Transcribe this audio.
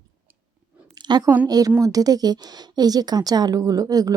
এখন এর মধ্যে থেকে এই যে কাঁচা আলুগুলো, এগুলো।